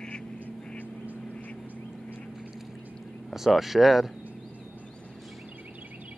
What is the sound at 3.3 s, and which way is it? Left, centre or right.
Speech, centre.